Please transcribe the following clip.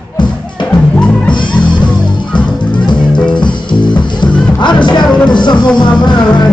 I just got a little something on my mind right.